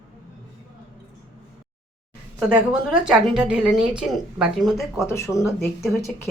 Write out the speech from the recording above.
তো দেখো বন্ধুরা, চাটনিটা ঢেলে নিয়েছি বাটির মধ্যে, কত সুন্দর দেখতে হয়েছে।